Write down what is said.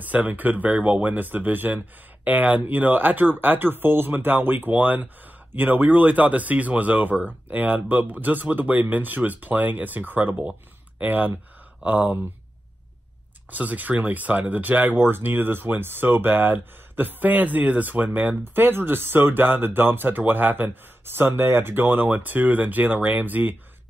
7 could very well win this division. And, you know, after Foles went down week 1, you know, we really thought the season was over. But just with the way Minshew is playing, it's incredible. And so it's extremely exciting. The Jaguars needed this win so bad. The fans needed this win, man. The fans were just so down in the dumps after what happened Sunday after going 0-2. Then Jalen Ramsey